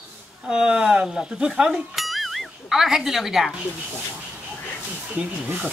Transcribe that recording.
আল্লাহ, তো তুই খাওনি? আমার খাই দিল কিটা? কি ভুল।